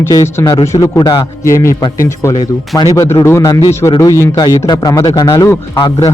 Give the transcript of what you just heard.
చేయిస్తున్న ఋషులు కూడా ఏమీ పట్టించుకోలేదు. మణిభద్రుడు, నందీశ్వరుడు ఇంకా ఇతర ప్రమద గణాలు ఆగ్రహ.